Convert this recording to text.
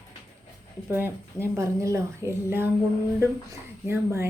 ഇപ്പോൾ ഞാൻ പറഞ്ഞല്ലോ, എല്ലാം കൊണ്ടും ഞാൻ.